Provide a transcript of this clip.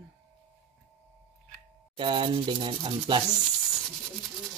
Dan dengan amplas.